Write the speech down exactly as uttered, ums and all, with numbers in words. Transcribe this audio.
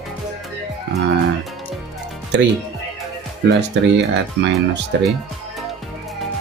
Uh, three. Plus three at minus three.